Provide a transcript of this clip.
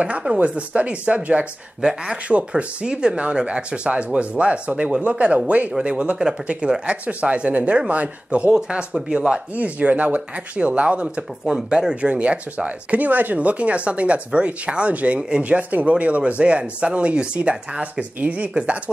What happened was the study subjects, the actual perceived amount of exercise was less. So they would look at a weight or they would look at a particular exercise, and in their mind, the whole task would be a lot easier, and that would actually allow them to perform better during the exercise. Can you imagine looking at something that's very challenging, ingesting Rhodiola rosea, and suddenly you see that task is easy? Because that's what